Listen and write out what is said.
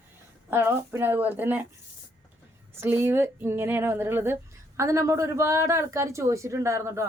ആണോ. പിന്നെ അതുപോലെ തന്നെ സ്ലീവ് ഇങ്ങനെയാണ് വന്നിട്ടുള്ളത്. അത് നമ്മോട് ഒരുപാട് ആൾക്കാർ ചോദിച്ചിട്ടുണ്ടായിരുന്നു കേട്ടോ.